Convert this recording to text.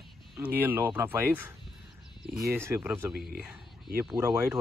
ये लो अपना पाइप, ये इस पर बर्फ़ जमी हुई है, ये पूरा वाइट हो।